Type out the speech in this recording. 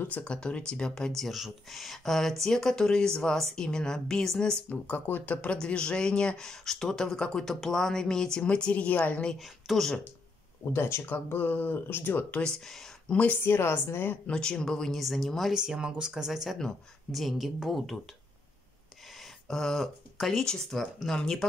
Которые тебя поддержат. Те, которые из вас именно бизнес, какое-то продвижение, что-то вы какой-то план имеете, материальный, тоже удача как бы ждет. То есть мы все разные, но чем бы вы ни занимались, я могу сказать одно: деньги будут. Количество нам не